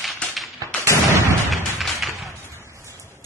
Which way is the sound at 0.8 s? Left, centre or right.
Right.